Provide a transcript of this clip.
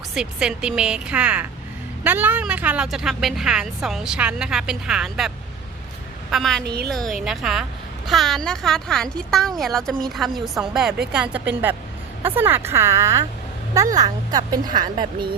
60 เซนติเมตรค่ะ ด้านล่างนะคะเราจะทำเป็นฐาน 2 ชั้นนะคะ เป็นฐานแบบ ประมาณนี้เลยนะคะ ฐานนะคะฐานที่ตั้งเนี่ยเราจะมีทำอยู่ 2 แบบด้วยกันจะเป็นแบบลักษณะขาด้านหลังกับเป็นฐานแบบนี้